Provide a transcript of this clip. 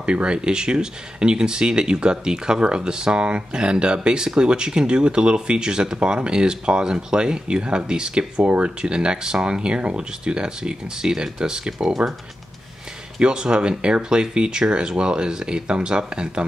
Copyright issues. And you can see that you've got the cover of the song, and basically what you can do with the little features at the bottom is pause and play. You have the skip forward to the next song here, and we'll just do that so you can see that it does skip over. You also have an AirPlay feature as well as a thumbs up and thumbs